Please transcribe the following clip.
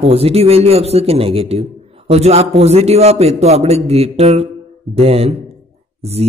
Positive value આપશે કે negative? હવે જો આ પોઝિટિવ આપે તો આપણે ગ્રેટર ધેન.